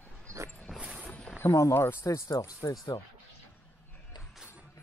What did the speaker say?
Come on, Laura, stay still, stay still.